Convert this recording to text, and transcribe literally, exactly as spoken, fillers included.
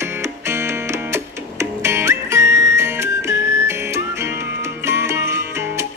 (no speech)